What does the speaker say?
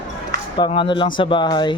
Pang ano lang sa bahay.